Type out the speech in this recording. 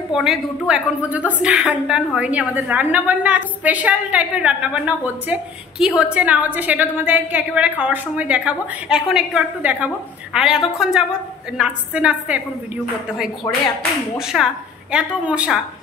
1:45, এখন পর্যন্ত স্নান টান হয়নি। আমাদের রান্না বান্না স্পেশাল টাইপের রান্না বান্না হচ্ছে, কি হচ্ছে না হচ্ছে সেটা তোমাদেরকে একেবারে খাওয়ার সময় দেখাবো, এখন একটু একটু দেখাবো। আর এতক্ষণ যাবৎ নাচতে নাচতে এখন ভিডিও করতে হয়, ঘরে এত মশা, এত মশা।